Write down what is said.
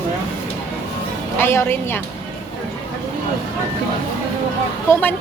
Ayaw rin niya. Human.